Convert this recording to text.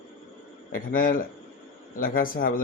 এখানে লেখা আছে আবেদন।